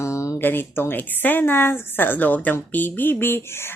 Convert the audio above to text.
Ganitong eksena sa loob ng PBB.